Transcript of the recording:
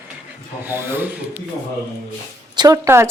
ছোট্ট।